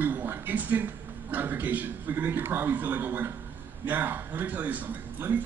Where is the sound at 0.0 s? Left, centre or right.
Right.